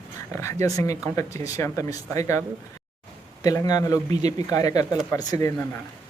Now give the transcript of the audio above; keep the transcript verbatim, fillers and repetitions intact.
రాజా సింగ్ని counter చేసే అంత మీ స్థాయి కాదు. తెలంగాణలో బీజేపీ కార్యకర్తల పరిస్థితి ఏందన్న?